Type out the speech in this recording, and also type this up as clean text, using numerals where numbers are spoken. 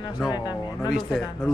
No viste, no.